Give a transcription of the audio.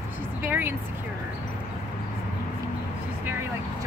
She's very insecure. She's very like.